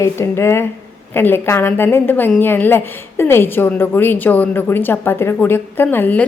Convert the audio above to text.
ആയിട്ടുണ്ട്. കണ്ടില്ലേ, കാണാൻ തന്നെ എന്ത് ഭംഗിയാണല്ലേ. ഇത് നെയ്ച്ചോറിന്റെ കൂടിയും ചോറിന്റെ കൂടിയും ചപ്പാത്തിയുടെ കൂടിയൊക്കെ നല്ലൊരു